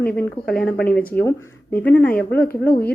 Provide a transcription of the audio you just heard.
நிவினுக்கும் கல்யாணம் பண்ணி வச்சியும் நிவினை நான் எவ்வளோக்கு எவ்வளோ உயிர்.